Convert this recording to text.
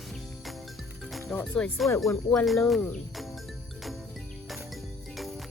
ดอกสวยๆอ้วนๆเลย